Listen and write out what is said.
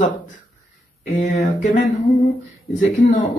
بالضبط. كمان هو إذا كنا.